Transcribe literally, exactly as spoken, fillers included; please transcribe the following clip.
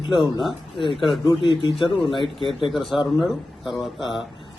ఇంట్లో ఉన్నా. ఇక్కడ duty teacher, night care taker sir ఉన్నాడు. తర్వాత.